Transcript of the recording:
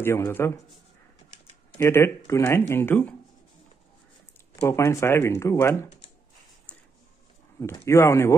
आउँछ त? 8829 into 4.5 into 1 यो आउने भयो।